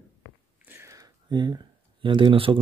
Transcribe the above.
यहाँ देख्न सक्नु।